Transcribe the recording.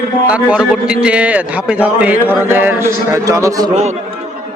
তার পরবর্তীতে ধাপে ধাপে এই ধরনের জলস্রোত।